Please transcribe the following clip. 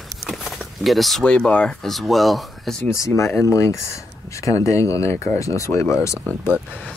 Get a sway bar as well. As you can see, my end links just kind of dangling there. Car's no sway bar or something, but